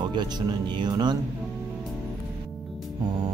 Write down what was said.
먹여주는 이유는